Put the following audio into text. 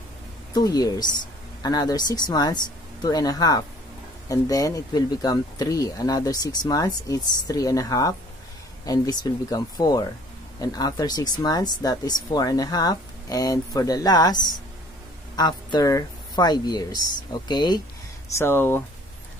2 years. Another 6 months, 2.5. And then it will become 3. Another 6 months, it's 3.5. And this will become 4. And after 6 months, that is 4.5. And for the last, after 5 years. Okay? So,